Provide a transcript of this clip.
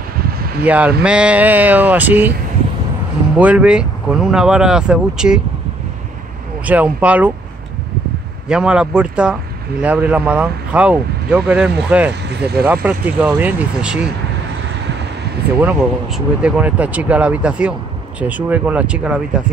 Y al mes o así vuelve con una vara de acebuche, o sea, un palo, llama a la puerta y le abre la madame. Jau, yo querer mujer. Dice, ¿pero has practicado bien? Dice, sí. Dice, bueno, pues súbete con esta chica a la habitación. Se sube con la chica a la habitación.